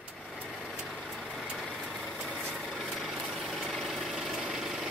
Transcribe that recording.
(no speech)